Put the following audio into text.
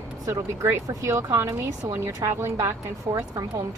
So it'll be great for fuel economy, so when you're traveling back and forth from home